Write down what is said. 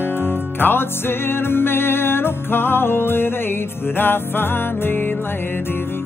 Call it sentimental, call it age, but I finally landed.